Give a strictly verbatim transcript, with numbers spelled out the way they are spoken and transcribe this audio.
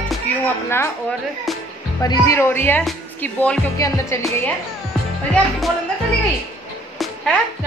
चुकी हूँ अपना, और परिधि रो रही है इसकी बॉल क्योंकि अंदर चली गई है। परिधि आपकी बॉल अंदर चली गई है।